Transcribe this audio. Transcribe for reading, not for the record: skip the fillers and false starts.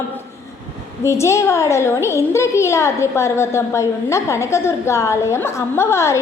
విజయవాడలోని ఇంద్రకీలాద్రి పర్వతంపై ఉన్న కనకదుర్గ ఆలయం అమ్మవారి.